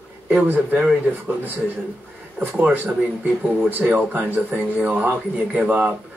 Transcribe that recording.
It was a very difficult decision. Of course, I mean, people would say all kinds of things, you know, how can you give up?